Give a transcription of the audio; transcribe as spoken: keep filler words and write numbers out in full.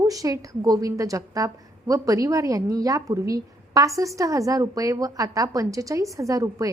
शेठ गोविंद जगताप व परिवार यांनी यापूर्वी पासष्ट हजार रुपये व आता पंचेचाळीस हजार रुपये.